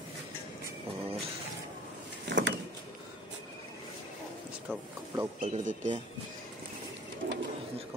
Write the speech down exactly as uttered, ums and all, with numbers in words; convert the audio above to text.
और इसका कपड़ा ऊपर कर देते हैं। इसका।